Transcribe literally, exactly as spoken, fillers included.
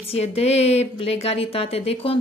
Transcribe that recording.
De legalitate, de